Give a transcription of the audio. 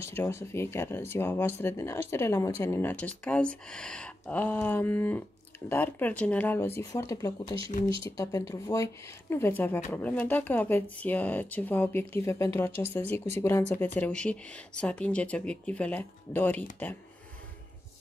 O să fie chiar ziua voastră de naștere, la mulți ani în acest caz. Dar, per general, o zi foarte plăcută și liniștită pentru voi. Nu veți avea probleme. Dacă aveți ceva obiective pentru această zi, cu siguranță veți reuși să atingeți obiectivele dorite.